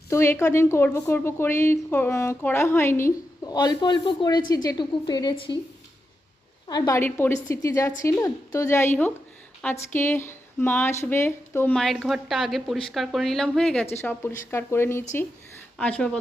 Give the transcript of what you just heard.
তো এ কদিন করব করব করেই করা হয়নি, অল্প অল্প করেছি যেটুকু পেরেছি, আর বাড়ির পরিস্থিতি যা ছিল। তো যাই হোক, আজকে মা আসবে, তো মায়ের ঘরটা আগে পরিষ্কার করে নিলাম, হয়ে গেছে, সব পরিষ্কার করে নিয়েছি। আসবাবপত্র।